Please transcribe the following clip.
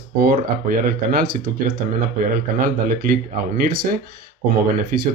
Por apoyar el canal. Si tú quieres también apoyar el canal, dale clic a unirse. Como beneficio.